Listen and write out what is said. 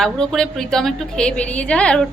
তাড়াহুড়ো করে প্রীতম একটু খেয়ে বেরিয়ে যায়, আর ওর